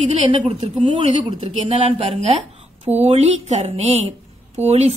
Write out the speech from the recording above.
இதுல என்ன கொடுத்துருக்கு? மூணு இது கொடுத்துருக்கு. என்னெல்லாம் பாருங்க. போலி கர்னே, போலி.